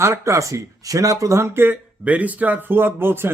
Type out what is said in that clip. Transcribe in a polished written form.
আরেকটা আসি, সেনাপ্রধানকে ব্যারিস্টার ফুয়াদ বলছেন।